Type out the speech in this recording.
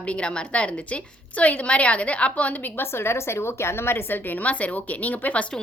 அப்படிங்கிற மாதிரி தான் இருந்துச்சு. ஸோ இது மாதிரி ஆகுது. அப்போ வந்து பிக் பாஸ் சொல்கிறாரு, சரி ஓகே, அந்த மாதிரி ரிசல்ட் வேணுமா, சரி ஓகே, நீங்கள் போய் ஃபஸ்ட்டு.